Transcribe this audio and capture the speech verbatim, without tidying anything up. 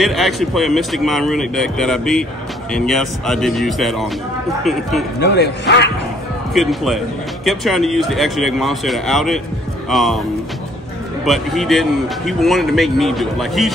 Did actually play a Mystic Mine Runick deck that I beat, and yes, I did use that on them. No, they hot. Couldn't play. Kept trying to use the extra deck monster to out it, um, but he didn't. He wanted to make me do it. Like he.